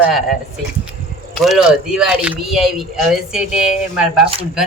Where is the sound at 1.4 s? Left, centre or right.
Centre.